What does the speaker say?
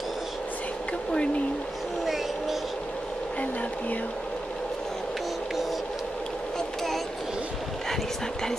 Say good morning. Mommy. I love you. Baby. Daddy. Daddy's not. Daddy's.